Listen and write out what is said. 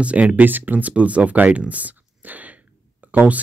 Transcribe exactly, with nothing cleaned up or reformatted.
And basic principles of guidance. Counseling.